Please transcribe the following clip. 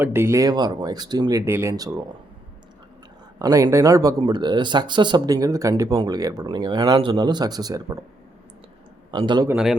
டிலேவாக இருக்கும், எக்ஸ்ட்ரீம்லி டிலேன்னு சொல்லுவோம். ஆனால் இன்றைய நாள் பார்க்கும்பொழுது சக்ஸஸ் அப்படிங்கிறது கண்டிப்பாக உங்களுக்கு ஏற்படும். நீங்கள் வேணான்னு சொன்னாலும் சக்ஸஸ் ஏற்படும். அந்தளவுக்கு நிறைய.